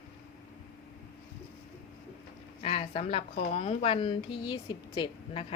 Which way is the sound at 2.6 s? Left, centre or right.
Left.